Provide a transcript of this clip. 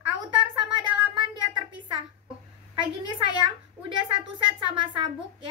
Outer sama dalaman dia terpisah. Kayak gini sayang, udah satu set sama sabuk ya.